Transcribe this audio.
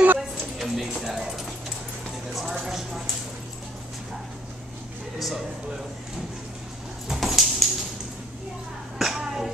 And make that art. I think that's What's up? Hello.